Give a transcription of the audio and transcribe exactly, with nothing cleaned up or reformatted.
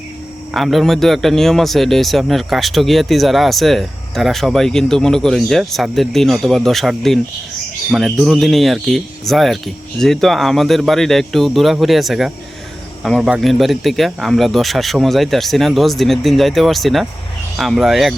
আমরার মধ্যেও একটা নিয়ম আছে, এটা হচ্ছে আপনার কাষ্টগিয়াতি যারা আছে তারা সবাই কিন্তু মনে করেন যে সাতদের দিন অথবা দশার দিন, মানে দুদিনই আর কি যায় আর কি। যেহেতু আমাদের বাড়িটা একটু দূরাফুরি আছে গা আমার বাগ্নির বাড়ির থেকে, আমরা দশার সময় যাইতে পারছি না, দশ দিনের দিন যাইতে পারছি না, আমরা এক।